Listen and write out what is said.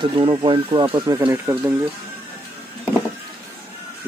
दोनों पॉइंट को आपस में कनेक्ट कर देंगे।